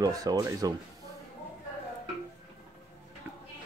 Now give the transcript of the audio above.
Đồ xấu lại dùng.